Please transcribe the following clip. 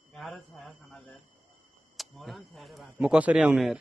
म कसरी आउने यार?